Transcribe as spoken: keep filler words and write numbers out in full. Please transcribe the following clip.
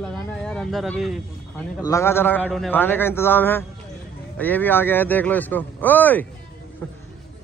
लगाना यार अंदर अभी खाने का लगा जरा, खाने का इंतजाम है। ये भी आ गया है, देख लो इसको। ओए।